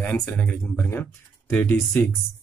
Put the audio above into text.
Answer என்ன கிடைக்குன்னு பாருங்கள், 36.